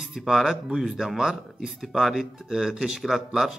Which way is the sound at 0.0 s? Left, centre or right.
Centre.